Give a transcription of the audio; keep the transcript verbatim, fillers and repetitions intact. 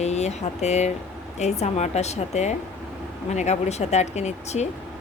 এই হাতের এই জামাটার সাথে মানে কাপড়ের সাথে আটকে নিচ্ছি।